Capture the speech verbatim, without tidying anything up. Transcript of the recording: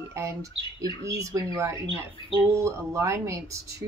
And it is when you are in that full alignment to